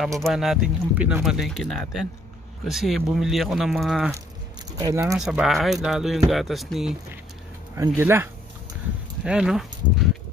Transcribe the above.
Baba natin yung pinamalengke natin. Kasi bumili ako ng mga kailangan sa bahay, lalo yung gatas ni Angela. Ayan, no.